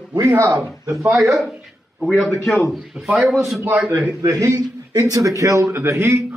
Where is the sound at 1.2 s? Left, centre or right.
Centre.